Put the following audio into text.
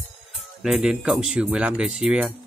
Lên đến cộng trừ 15 decibel.